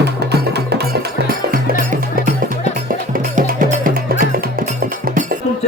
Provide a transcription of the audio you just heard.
(no speech)